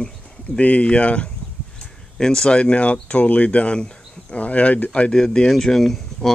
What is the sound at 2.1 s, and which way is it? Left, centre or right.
Speech, centre.